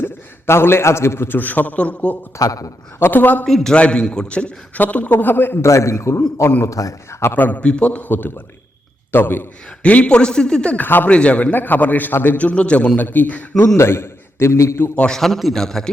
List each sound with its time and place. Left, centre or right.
0.0 s a man's voice: left
2.4 s a man's voice: left
3.0 s speech: left
3.4 s a man's voice: centre; by 5.5 s left
5.6 s a man's voice: left
7.2 s a man's voice: left
13.7 s a man's voice: left
14.9 s a man's voice: centre